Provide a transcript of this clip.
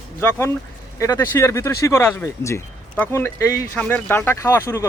যখন এটাতে শিয়ের ভিতরে শিকড় আসবে, জি, তখন এই সামনের ডালটা খাওয়া শুরু।